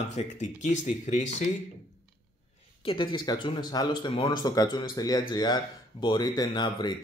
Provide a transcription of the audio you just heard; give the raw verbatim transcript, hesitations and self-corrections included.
Ανθεκτική στη χρήση και τέτοιες κατσούνες άλλωστε μόνο στο κατσούνες τελεία τζι άρ μπορείτε να βρείτε.